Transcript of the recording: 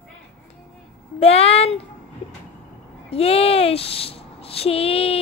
Ben yeşil.